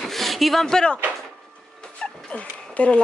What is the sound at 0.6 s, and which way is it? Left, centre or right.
Speech, centre.